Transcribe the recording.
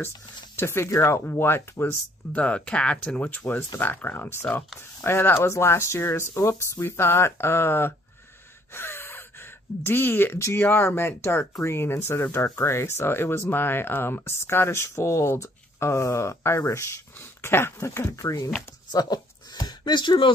To figure out what was the cat and which was the background. So, oh yeah, that was last year's. Oops, we thought DGR meant dark green instead of dark gray. So it was my Scottish Fold Irish cat that got green. So Mystery.